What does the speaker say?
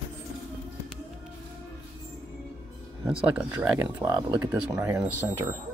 That's like a dragonfly, but look at this one right here in the center.